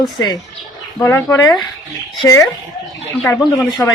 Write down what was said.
বলছে, বলার পরে সে তার বন্ধু বান্ধব সবাই।